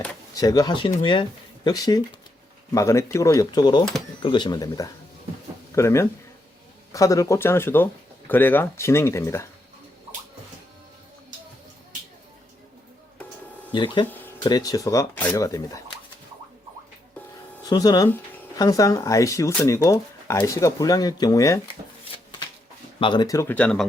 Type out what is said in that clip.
제거하신 후에 역시 마그네틱으로 옆쪽으로 긁으시면 됩니다. 그러면 카드를 꽂지 않으셔도 거래가 진행이 됩니다. 이렇게 거래 취소가 완료가 됩니다. 순서는 항상 IC 우선이고 IC가 불량일 경우에 마그네틱으로 결제하는 방법.